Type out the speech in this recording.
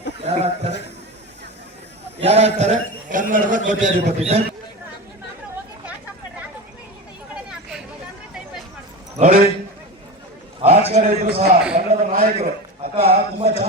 ಯಾರಾಗ್ತಾರೆ? ಯಾರಾಗ್ತಾರೆ ಕನ್ನಡದ ಕೋಟ್ಯಾಧಿಪತಿ? ನೋಡಿ, ಆಚೆ ಇದ್ರು ಸಹ ಕನ್ನಡದ ನಾಯಕರು. ಅಕ್ಕ ತುಂಬಾ.